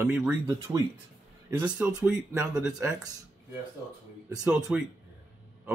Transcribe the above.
Let me read the tweet. Is it still tweet now that it's X? Yeah, it's still a tweet. It's still a tweet? Yeah.